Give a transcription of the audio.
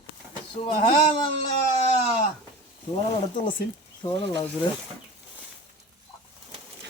সুবহানাল্লাহ। সুবহানাল্লাহ তুলসিন সুবহানাল্লাহ।